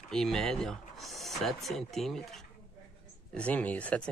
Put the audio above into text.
Em média, ó, 7 centímetros e meio, 7.